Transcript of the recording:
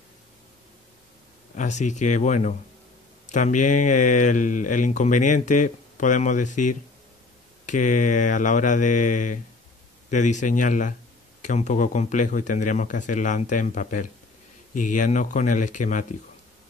Así que bueno, también el inconveniente, podemos decir que a la hora de diseñarla, que es un poco complejo y tendríamos que hacerla antes en papel y guiarnos con el esquemático.